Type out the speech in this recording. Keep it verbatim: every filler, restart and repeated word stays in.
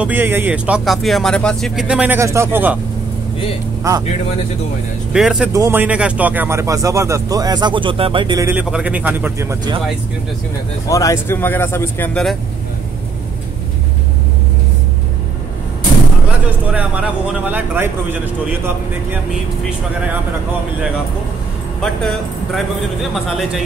भी है यही है, स्टॉक काफी है हमारे पास। सिर्फ कितने महीने का स्टॉक होगा? ये हाँ, डेढ़ महीने से दो महीने, डेढ़ से दो महीने का स्टॉक है हमारे पास, जबरदस्त। तो ऐसा कुछ होता है भाई, डेली डेली पकड़ के नहीं खानी पड़ती है मच्छियाँ। आइसक्रीम टाइसक्रीम रहता है और आइसक्रीम वगैरह सब इसके अंदर है। अगला जो स्टोर है हमारा वो होने वाला है dry provision store. ये तो आपने देख लिया, मीट फिश वगैरह यहाँ पे रखा हुआ मिल जाएगा आपको, but dry provision मसाले चाहिए।